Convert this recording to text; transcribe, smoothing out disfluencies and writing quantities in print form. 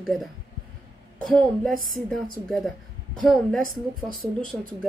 Together. Come, let's sit down together. Come, let's look for solution together.